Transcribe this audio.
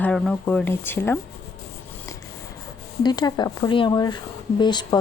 ধারণও করে নিচ্ছিলাম। দুইটা কাপড়ই আমার বেশ।